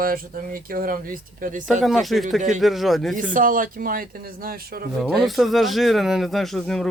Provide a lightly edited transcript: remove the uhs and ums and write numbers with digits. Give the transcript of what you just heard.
Що там є кілограм 250. Так а на що їх такі держать? І сала тьма, і ти не знаєш, що робити. Да, воно все зажирене, не знаю, що з ним робити.